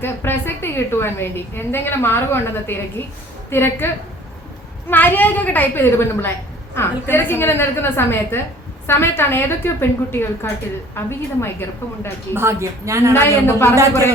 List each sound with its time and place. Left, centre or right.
0.0 s a woman's voice: left
12.3 s a woman's voice: right
13.1 s a woman's voice: left